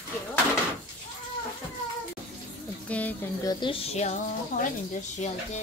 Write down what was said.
Ok, chọn cho tôi xíu, họ là chọn cho xíu.